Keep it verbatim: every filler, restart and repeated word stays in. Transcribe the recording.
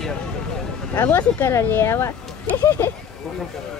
А вот и королева.